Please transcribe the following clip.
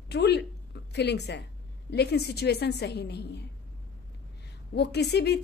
True feelings है, लेकिन situation सही नहीं है। वो किसी भी।